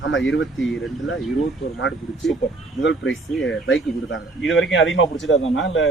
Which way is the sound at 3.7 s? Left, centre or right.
Left.